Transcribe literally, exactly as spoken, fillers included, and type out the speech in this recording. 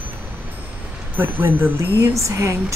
But when the leaves hang